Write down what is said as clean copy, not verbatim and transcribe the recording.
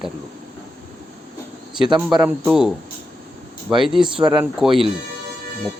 Chidambaram to Vaitheeswaran Koil.